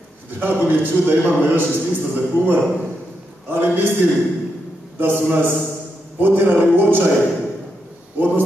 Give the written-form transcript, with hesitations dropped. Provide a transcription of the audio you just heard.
Drago mi je čuti da imamo još i smisla za humor, ali mislim da su nas potjerali u očaj, odnosno.